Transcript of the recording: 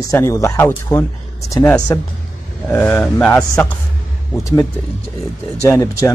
الإنسان يوضعها وتكون تتناسب مع السقف وتمد جانب.